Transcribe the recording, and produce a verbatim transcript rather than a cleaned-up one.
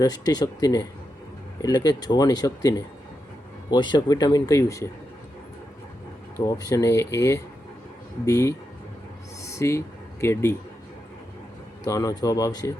દ્રષ્ટિશક્તિને એટલે કે જોવાની શક્તિને પોષક વિટામિન કયું છે? તો option A A B C કે ડી. તો આનો જવાબ આવશે.